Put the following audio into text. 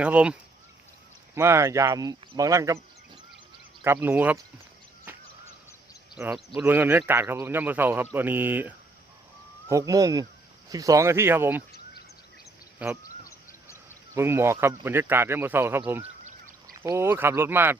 ครับผม มายามบางลั่นกับหนูครับ ครับบนบรรยากาศครับผมย่ำมื้อเช้าครับวันนี้6 โมง 12 นาทีครับผม ครับ เบิ่งหมอกครับบรรยากาศยามมื้อเช้าครับผม โอ้ยขับรถมา